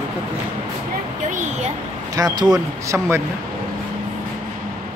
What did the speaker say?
Chỗ gì vậy? Tha thuôn, xăm mình đó.